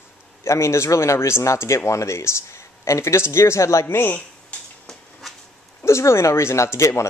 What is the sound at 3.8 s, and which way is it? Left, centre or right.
Speech, left.